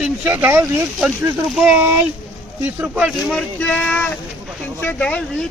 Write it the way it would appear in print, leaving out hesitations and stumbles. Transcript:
310, 20, 25 रुपये, 30 रुपये डीमार्टच्या, 310, 20.